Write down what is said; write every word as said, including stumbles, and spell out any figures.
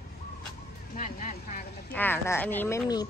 นั่นนั่นพากันมาเที่ยว อ่า แล้วอันนี้ไม่มี